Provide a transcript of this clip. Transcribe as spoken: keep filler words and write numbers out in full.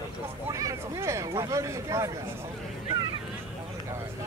Yeah, we're voting against that.